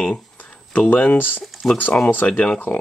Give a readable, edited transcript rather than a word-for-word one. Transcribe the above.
The lens looks almost identical.